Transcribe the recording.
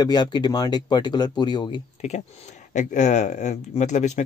तभी आपकी डिमांड एक पर्टिकुलर पूरी होगी, ठीक है। मतलब इसमें।